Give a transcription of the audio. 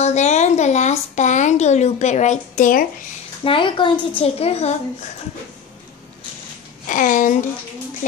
Then the last band, you'll loop it right there. Now you're going to take your hook and place.